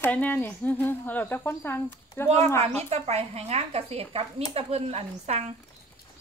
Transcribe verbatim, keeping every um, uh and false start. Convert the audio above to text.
ใช้แน่นี่ เราแต่คนสั่ง บ่ค่ะมีแต่ไปให้งานเกษตรกับมีแต่เพิ่นอันสั่ง